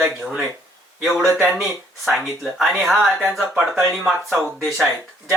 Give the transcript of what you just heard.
घेऊ नये, एवढं त्यांनी सांगितलं. आणि हा त्यांचा पडताळणी मागचा उद्देश आहे.